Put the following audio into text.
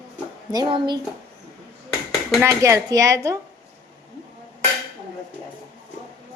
નહીં મમ્મી, કુના ઘેરથી આવ્યો તો?